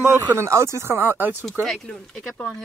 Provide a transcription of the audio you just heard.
Mogen een outfit gaan uitzoeken. Kijk Loen, ik heb al een